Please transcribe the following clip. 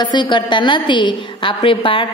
કશું કરતા નથી. આપણે પાઠ.